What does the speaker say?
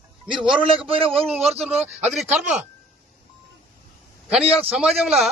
మీరు ఓర్వలేకపోయినా ఓర్చున్నారు, అది నీ కర్మ. కానీ ఇవాళ సమాజంలో.